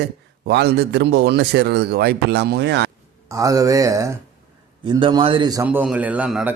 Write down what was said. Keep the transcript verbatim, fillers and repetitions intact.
வாழ்ந்து திரும்ப ஒன்று சேர்றதுக்கு வாய்ப்பு இல்லாமல். ஆகவே இந்த மாதிரி சம்பவங்கள் எல்லாம் நடக்க.